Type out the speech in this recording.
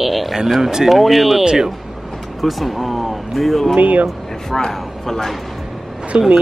And let me tell you, give a little tip. Put some meal on and fry them for like 2 minutes.